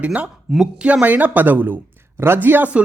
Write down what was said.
ముఖ్యమైన పదవులు. రజియా.